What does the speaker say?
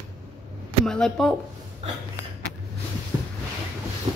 My light bulb.